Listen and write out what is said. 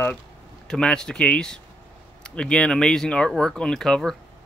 to match the case. Again, amazing artwork on the cover.